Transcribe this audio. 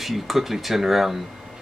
If you quickly turn around.